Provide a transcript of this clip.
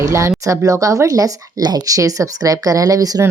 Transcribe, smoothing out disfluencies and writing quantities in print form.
आमचा ब्लॉग आवडल्यास like, share, subscribe करायला विसरू.